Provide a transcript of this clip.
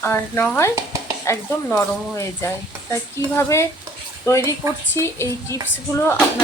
আর না হয় একদম নরম হয়ে যায়। তাই কীভাবে তৈরি করছি এই টিপসগুলো।